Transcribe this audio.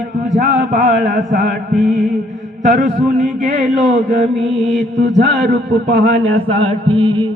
तुझ्या बाळासाठी, तरसून गेलो ग मी तुझं रूप पाहण्यासाठी.